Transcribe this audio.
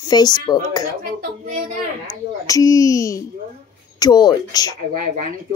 Facebook. G. George.